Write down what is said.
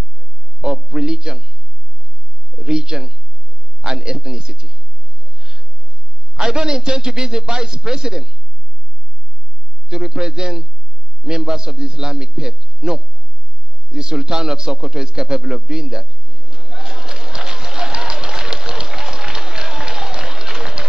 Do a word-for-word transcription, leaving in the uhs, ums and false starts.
Of religion, region, and ethnicity. I don't intend to be the vice president to represent members of the Islamic faith. No. The Sultan of Sokoto is capable of doing that.